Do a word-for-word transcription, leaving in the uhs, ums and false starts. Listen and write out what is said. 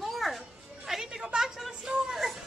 More. I need to go back to the store.